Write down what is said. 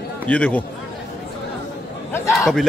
ये देखो कभी।